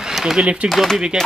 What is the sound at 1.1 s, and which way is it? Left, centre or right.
Speech, centre.